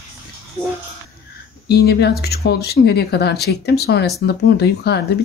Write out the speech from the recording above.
İğne biraz küçük olduğu için yarıya kadar çektim. Sonrasında burada yukarıda bir